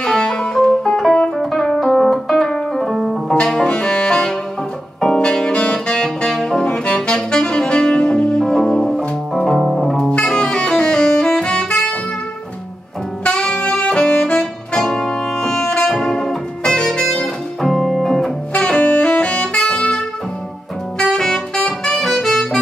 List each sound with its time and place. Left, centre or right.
0.0 s music: centre
3.3 s music: centre
5.0 s saxophone: centre
8.9 s organ: centre
9.6 s music: centre
9.9 s saxophone: centre
13.2 s saxophone: left
14.8 s music: centre
18.5 s saxophone: left
21.0 s saxophone: centre
21.5 s music: centre
22.0 s music: centre